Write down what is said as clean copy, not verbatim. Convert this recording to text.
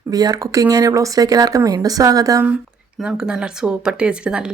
VR cooking and ബ്ലോഗ്സിലേക്ക് എല്ലാവർക്കും വീണ്ടും സ്വാഗതം. നമുക്ക് നല്ല സൂപ്പർ ടേസ്റ്റിൽ നല്ല